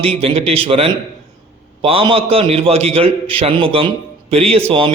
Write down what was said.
வெங்கடேஸ்வரன், பாமக நிர்வாகிகள் சண்முகம், பெரியசுவாமி.